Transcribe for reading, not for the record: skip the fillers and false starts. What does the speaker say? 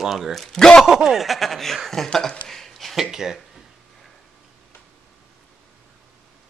Longer. Go! Okay.